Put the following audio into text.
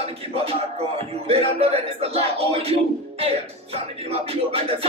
To keep a lock on you. They don't know that it's a lot on you. Hey, trying to get my people back to